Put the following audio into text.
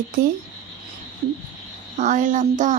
అయితే ఆయిల్ అంతా.